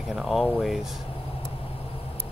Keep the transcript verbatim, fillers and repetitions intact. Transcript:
Can always.